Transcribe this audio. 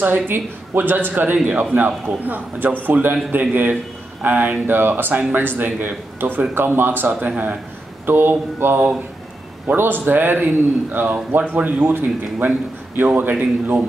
है कि वो जज करेंगे अपने आप को। जब फुल लेंथ देंगे एंड असाइनमेंट्स देंगे तो फिर कम मार्क्स आते हैं। तो what was there in what were you thinking when you were getting low?